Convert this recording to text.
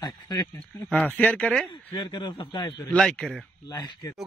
हाँ, शेयर करें, शेयर करें, सब्सक्राइब करें, लाइक करें। लाइक करें।